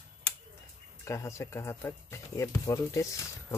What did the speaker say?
कहाँ से कहाँ तक ये वोल्टेज।